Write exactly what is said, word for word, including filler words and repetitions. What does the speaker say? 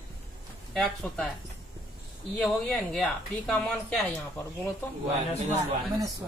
X होता है। ये हो गया न गया। पी का मान क्या है यहाँ पर बोलो तो? Minus one.